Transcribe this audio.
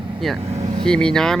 เนี่ยที่มีน้ำ